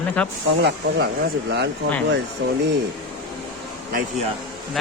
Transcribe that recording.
นะครับ กล้องหลักกล้องหลัง 50 ล้านครอบด้วยโซนี่ไลเทีย